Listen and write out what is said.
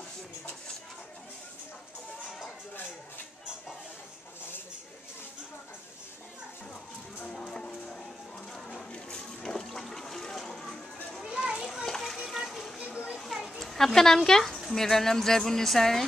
आपका नाम क्या है? मेरा नाम ज़ैबुन्निसा है।